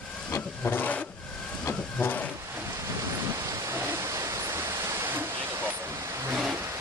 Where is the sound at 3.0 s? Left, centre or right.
Right.